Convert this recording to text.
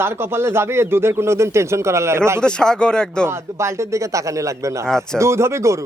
তার কপালে যাবে, এই দুধের কোনোদিন টেনশন করা লাগবে এগুলো দুধের সাগর একদম। বালতির দিকে তাকানো লাগবে না। আচ্ছা। দুধ হবে গরু।